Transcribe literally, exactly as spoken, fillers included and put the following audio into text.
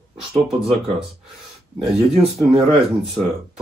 что под заказ. Единственная разница.